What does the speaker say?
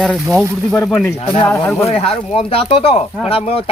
યાર બહુ તૂટતી બરોબર નહીં. તમે આ સારું કર્યું. હારું મોમ જાતો તો પણ આ.